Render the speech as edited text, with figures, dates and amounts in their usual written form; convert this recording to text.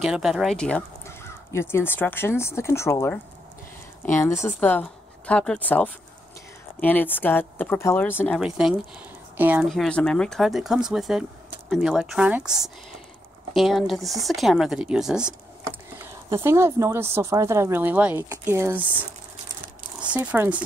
Get a better idea. You have the instructions, the controller, and this is the copter itself, and it's got the propellers and everything, and here's a memory card that comes with it, and the electronics, and this is the camera that it uses. The thing I've noticed so far that I really like is, say for instance,